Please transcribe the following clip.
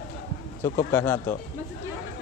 Cukup kah satu?